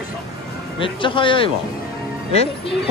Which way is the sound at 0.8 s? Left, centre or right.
Centre.